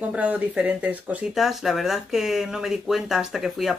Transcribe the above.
He comprado diferentes cositas, la verdad que no me di cuenta hasta que fui a